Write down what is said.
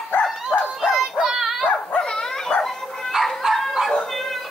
Oh my God!